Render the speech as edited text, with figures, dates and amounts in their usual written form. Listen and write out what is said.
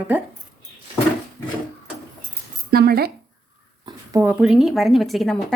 നമുക്ക് നമ്മളുടെ പുഴുങ്ങി വരഞ്ഞു വെച്ചിരിക്കുന്ന മുട്ട.